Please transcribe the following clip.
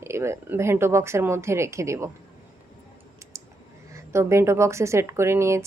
Vento বক্সের মধ্যে রেখে দিব। তো বেন্টো বক্সে সেট করে নিয়েছি।